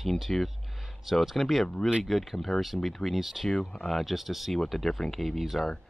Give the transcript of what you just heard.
Tooth. So it's going to be a really good comparison between these two, just to see what the different KVs are.